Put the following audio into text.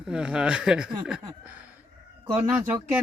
Ko nan so ken.